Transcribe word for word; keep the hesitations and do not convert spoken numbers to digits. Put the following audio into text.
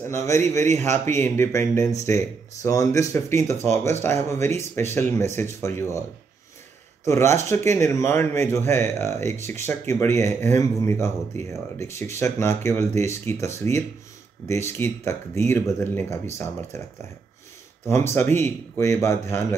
And a very, very happy Independence Day. So on this fifteenth of August, I have a very special message for you all. तो राष्ट्र के निर्माण में जो है एक शिक्षक की बड़ी अहम भूमिका होती है और एक शिक्षक ना केवल देश की तस्वीर, देश की तकदीर बदलने का भी सामर्थ्य रखता है। तो हम सभी को ये बात ध्यान।